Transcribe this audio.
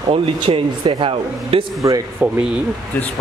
Only change, they have disc brake for me. Disc